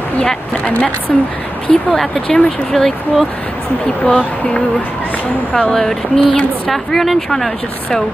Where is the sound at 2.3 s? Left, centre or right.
Centre.